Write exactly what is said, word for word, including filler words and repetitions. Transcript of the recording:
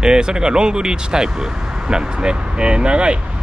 えー、それがロングリーチタイプなんですね。えー、長い。